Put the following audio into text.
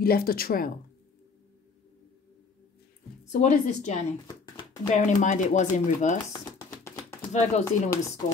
You left a trail. So what is this journey? Bearing in mind it was in reverse. Virgo's dealing with a